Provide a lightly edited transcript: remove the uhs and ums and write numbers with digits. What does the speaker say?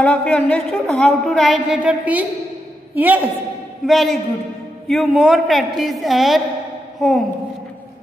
All of you understood how to write letter P? Yes, very good. You more practice at home.